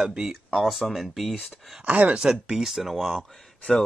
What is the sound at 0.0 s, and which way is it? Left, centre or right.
Speech, centre.